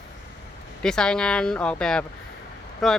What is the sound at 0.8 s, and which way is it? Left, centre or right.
Speech, centre.